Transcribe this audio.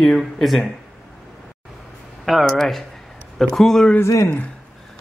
Is in. All right, the cooler is in.